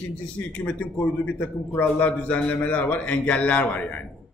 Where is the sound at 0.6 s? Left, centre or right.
Left.